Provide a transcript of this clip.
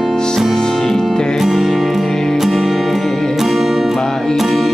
そして。